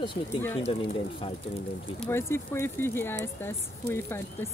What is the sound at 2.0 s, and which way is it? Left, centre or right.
Speech, centre.